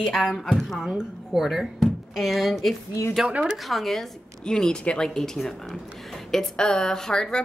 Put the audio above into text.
I'm a Kong hoarder. And if you don't know what a Kong is, you need to get like 18 of them. It's a hard rubber.